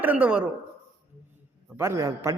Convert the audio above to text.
இருந்து வரும். பாருங்க.